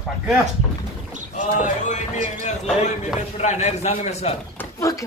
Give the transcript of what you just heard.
پَکہٕ۔ آ، أمی حظ لوے مےٚ، مےٚ پھٕٹراے نَرِ زنٛگہٕ مےٚ سر۔